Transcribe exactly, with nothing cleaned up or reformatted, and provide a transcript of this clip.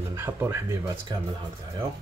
نحطوا الحبيبات كامل هكذايا.